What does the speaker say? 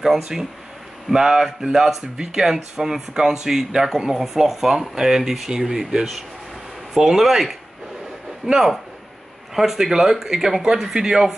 Vakantie. Maar de laatste weekend van mijn vakantie, daar komt nog een vlog van. En die zien jullie dus volgende week. Nou, hartstikke leuk. Ik heb een korte video.